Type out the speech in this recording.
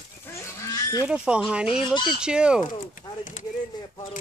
Beautiful, honey. Look at you. Puddles, how did you get in there, Puddles?